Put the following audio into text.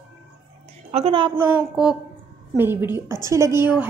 अगर आप लोगों को मेरी वीडियो अच्छी लगी हो।